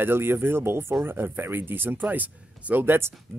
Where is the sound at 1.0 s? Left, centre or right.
Right.